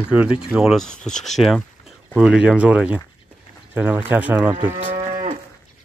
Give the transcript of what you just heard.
Ko'rdik, xudo xohlasa suti chiqishi ham, qo'yligi ham zo'r ekan. Yana bir kavshanib ham turibdi.